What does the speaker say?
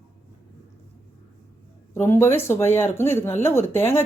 ரொம்பவே சுவையாக இருக்குங்க. இதுக்கு நல்ல ஒரு தேங்காய்.